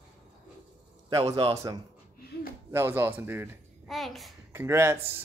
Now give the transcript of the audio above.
That was awesome. That was awesome, dude. Thanks. Congrats.